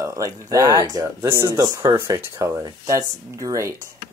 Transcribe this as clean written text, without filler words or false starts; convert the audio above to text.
Like that. There we go. This is the perfect color. That's great.